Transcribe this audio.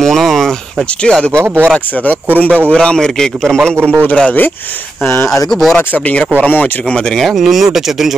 மூணும் வச்சுட்டு அது போக போராக்ஸ், அதாவது குறும்ப உதிராமல் இருக்கேக்கு, பெரும்பாலும் குறும்ப உதிராது, அதுக்கு போராக்ஸ் அப்படிங்கிற உரமும் வச்சுருக்க மாதிரிங்க. நுண்ணூட்டச்சத்துன்னு.